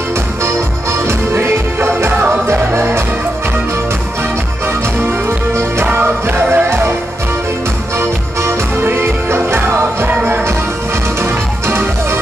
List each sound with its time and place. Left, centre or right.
1.0 s music: right
5.0 s music: right
5.9 s music: right
8.0 s music: right